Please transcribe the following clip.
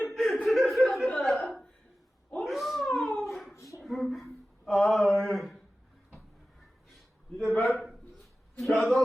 Tutmadı. Ona. Ay. Bir de ben kağıda.